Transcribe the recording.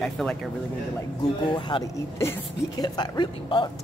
I feel like I really need to Google how to eat this because I really want